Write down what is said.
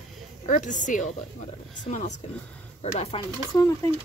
I ripped the seal, but whatever. Someone else can. Where did I find this one, I think?